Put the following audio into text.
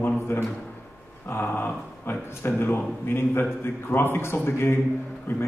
One of them like standalone, meaning that the graphics of the game remain.